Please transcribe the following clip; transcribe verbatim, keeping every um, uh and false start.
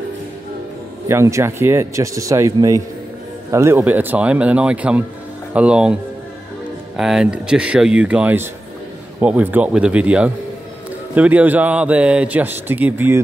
Young Jack here, just to save me a little bit of time, and then I come along and just show you guys what we've got with the video. The videos are there just to give you